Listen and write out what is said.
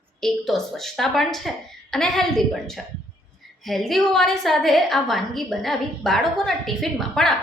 એક તો સ્વચ્છતા પણ છે અને હેલ્ધી પણ છે. હેલ્ધી હોવાની સાથે આ વાનગી બનાવી બાળકોના ટિફિનમાં પણ.